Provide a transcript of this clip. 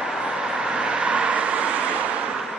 (no speech)